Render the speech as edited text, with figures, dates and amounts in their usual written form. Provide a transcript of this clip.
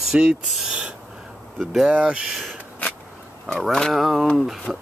Seats, the dash, around.